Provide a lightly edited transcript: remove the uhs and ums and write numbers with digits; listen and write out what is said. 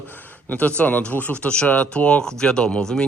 No to co, no dwusuw to trzeba tłok, wiadomo, wymienić.